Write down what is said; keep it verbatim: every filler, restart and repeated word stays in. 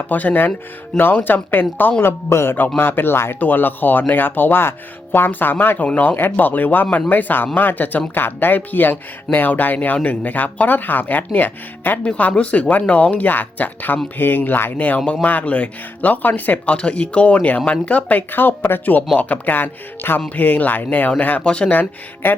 เพราะฉะนั้นน้องจำเป็นต้องระเบิดออกมาเป็นหลายตัวละครนะครับ เพราะว่าความสามารถของน้องแอดบอกเลยว่ามันไม่สามารถจะจำกัดได้เพียงแนวใดแนวหนึ่งนะครับ เพราะถ้าถามแอดเนี่ยแอดมีความรู้สึกว่าน้องอยากจะทำเพลงหลายแนวมากๆเลย แล้วคอนเซปต์ Alter Ego เนี่ยมันก็ไปเข้าประจวบเหมาะกับการทำเพลงหลายแนวนะฮะ เพราะฉะนั้นแอด